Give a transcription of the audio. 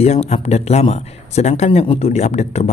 Yang update lama. Sedangkan yang untuk di update terbaru.